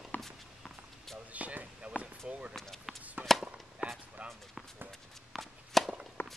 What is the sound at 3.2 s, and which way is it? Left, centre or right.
Chop, right.